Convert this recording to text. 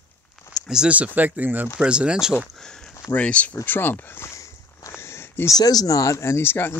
Is this affecting the presidential race for Trump? He says not, and he's gotten